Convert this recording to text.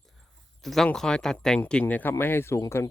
จะต้องคอยตัดแต่งกิ่งนะครับ ไม่ให้สูงเกิน